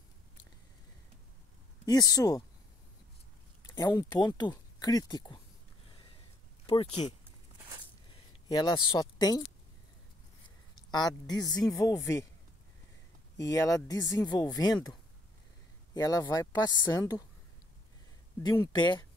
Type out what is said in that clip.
Isso é um ponto crítico, porque ela só tem a desenvolver, e ela desenvolvendo, ela vai passando de um pé.